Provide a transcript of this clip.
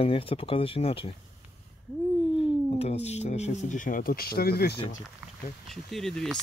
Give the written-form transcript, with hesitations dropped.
Nie chcę pokazać inaczej. No teraz 4610, ale to 4200. 4200.